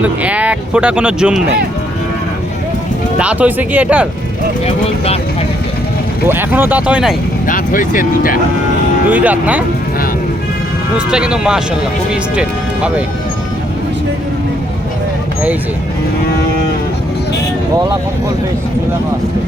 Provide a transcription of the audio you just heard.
এক ফোঁটা কোনো জুম নেই। দাঁত হয়েছে কি এটার? কেবল দাঁত ফাটেছে। ও, এখনো দাঁত হয় নাই? দাঁত হয়েছে দুটা। দুই দাঁত না? হ্যাঁ। কুচটা কিন্তু মাশাল্লাহ খুবই স্ট্রেট হবে। এই যে গলা কম্বল বেশ ঝুলানো আছে।